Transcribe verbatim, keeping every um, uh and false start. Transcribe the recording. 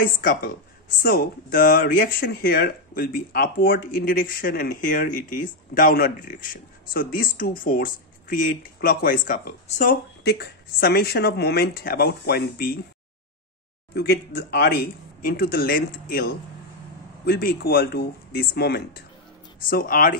Couple. So the reaction here will be upward in direction and here it is downward direction. So these two forces create clockwise couple. So take summation of moment about point B. You get the R A into the length L will be equal to this moment. So R